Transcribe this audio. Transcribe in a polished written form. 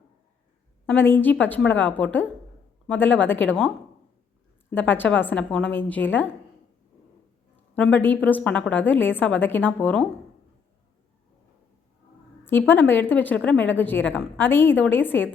நம்ம இந்த இஞ்சி பச்சை மிளகாவை போட்டு முதல்ல வதக்கிடுவோம். இந்த பச்சை வாசனை போனோம் இஞ்சியில். ரொம்ப டீப் ரோஸ்ட் பண்ணக்கூடாது, லேசாக வதக்கினா போகிறோம். இப்போ நம்ம எடுத்து வச்சுருக்கிற மிளகு ஜீரகம் அதையும் இதோடையே சேர்த்து.